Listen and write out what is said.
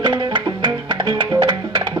(no speech)